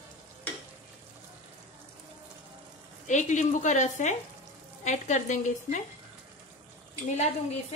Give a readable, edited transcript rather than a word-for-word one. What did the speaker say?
एक नींबू का रस है, ऐड कर देंगे इसमें, मिला दूंगी इसे।